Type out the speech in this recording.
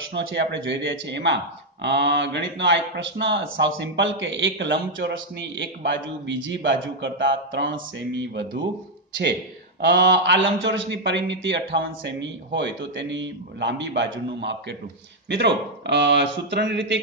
પ્રશ્નો છે આપણે જોઈ રહ્યા છીએ. એમાં ગણિતનો આ એક પ્રશ્ન સાવ સિમ્પલ કે એક લંબચોરસની એક બાજુ બીજી બાજુ કરતા 3 સેમી વધુ છે. આ લંબચોરસની પરિમિતિ 58 સેમી હોય તો તેની લાંબી બાજુનું માપ કેટલું? મિત્રો, સૂત્રની રીતે.